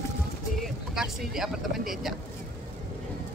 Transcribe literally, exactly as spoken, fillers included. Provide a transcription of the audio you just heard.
Di Bekasi, di apartemen Deca.